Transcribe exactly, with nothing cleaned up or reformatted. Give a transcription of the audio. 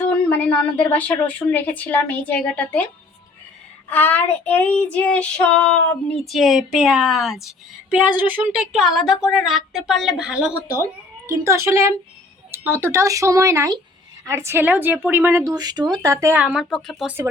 মানে ননদের বাসার রসুন রেখেছিলাম এই জায়গাটাতে। আর এই যে সব নিচে পেঁয়াজ, পেঁয়াজ রসুনটা একটু আলাদা করে রাখতে পারলে ভালো হতো, কিন্তু আসলে অতটাও সময় নাই, আর ছেলেও যে পরিমাণে দুষ্টু তাতে আমার পক্ষে পসিবল।